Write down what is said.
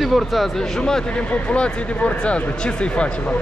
Divorțează, jumate din populație divorțează. Ce să-i facem acum?